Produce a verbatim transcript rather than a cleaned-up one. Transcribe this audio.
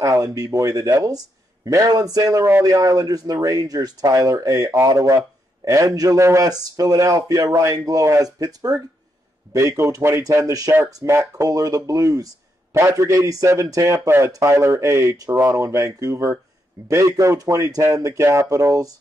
Alan B. Boy, the Devils. Maryland Saint Laurent, the Islanders and the Rangers. Tyler A. Ottawa. Angelo S. Philadelphia. Ryan Glow has Pittsburgh. Bako twenty ten, the Sharks. Matt Kohler, the Blues. Patrick eighty-seven, Tampa. Tyler A. Toronto and Vancouver. Bako twenty ten, the Capitals.